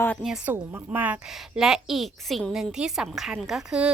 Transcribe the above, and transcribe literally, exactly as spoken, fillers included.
อดเนี่ยสูงมากๆ และอีกสิ่งหนึ่งที่สำคัญก็คือ